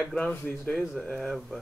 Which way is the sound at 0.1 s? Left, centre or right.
Centre.